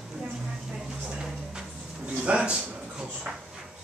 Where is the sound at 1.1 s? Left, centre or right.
Centre.